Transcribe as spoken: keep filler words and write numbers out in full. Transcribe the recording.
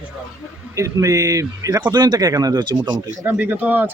এ- এ- এটা কতদিন থেকে এখানে রয়েছে মোটামুটি? এটা বিগত।